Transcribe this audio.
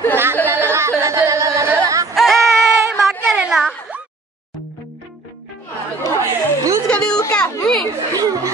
Hey, Macarena! Nu ska vi åka!